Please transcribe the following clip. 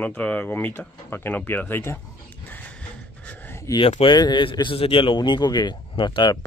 Otra gomita para que no pierda aceite. Y después eso sería lo único que no está.